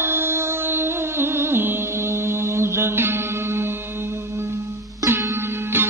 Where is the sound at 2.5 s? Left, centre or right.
Right.